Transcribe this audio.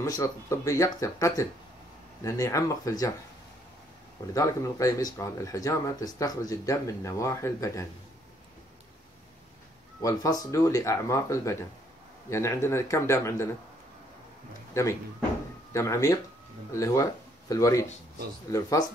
المشرط الطبي يقتل قتل، لأنه يعمق في الجرح. ولذلك ابن القيم إيش قال؟ الحجامة تستخرج الدم من نواحي البدن، والفصد لأعماق البدن. يعني عندنا كم دم عندنا؟ دمين، دم عميق اللي هو في الوريد، الفصد.